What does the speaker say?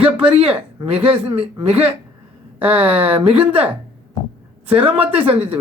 மிகப்பெரிய மிக மிக மிகுந்த சிரமத்தை சந்தித்து.